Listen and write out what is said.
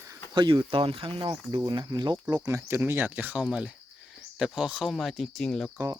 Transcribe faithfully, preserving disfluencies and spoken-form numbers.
พออยู่ตอนข้างนอกดูนะ มันรกๆนะจนไม่อยากจะเข้ามาเลย แต่พอเข้ามาจริง ๆ แล้วก็